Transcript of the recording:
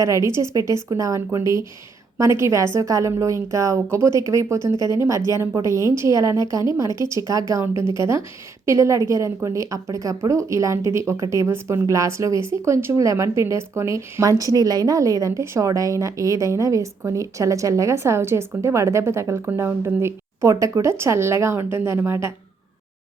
Ready చేసి పెట్టేసుకున్నాం అనుకోండి, మనకి వేసవికాలంలో ఇంకా ఉక్కపోత ఎక్కువైపోతుంది కదండి. మధ్యాహ్నం పూట ఏం చేయాలన్నా కానీ మనకి చికాగ్గా ఉంటుంది కదా. పిల్లలు అడిగారు అనుకోండి, అప్పటికప్పుడు ఇలాంటిది ఒక టేబుల్ స్పూన్ గ్లాస్లో వేసి కొంచెం లెమన్ పిండేసుకొని మంచినీళ్ళైనా లేదంటే సోడా అయినా ఏదైనా వేసుకొని చల్ల చల్లగా సర్వ్ చేసుకుంటే వడదెబ్బ తగలకుండా ఉంటుంది, పొట్ట కూడా చల్లగా ఉంటుంది అనమాట.